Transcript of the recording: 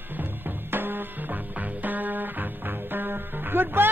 Goodbye.